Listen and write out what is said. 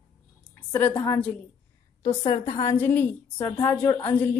श्रद्धांजलि, तो श्रद्धांजलि, श्रद्धा जोड़ अंजलि।